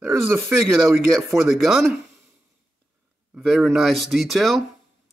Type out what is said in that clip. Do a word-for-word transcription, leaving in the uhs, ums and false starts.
There's the figure that we get for the gun. Very nice detail.